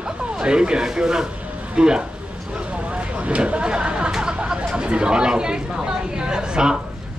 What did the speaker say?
第一名叫啥？你啊？是我老三。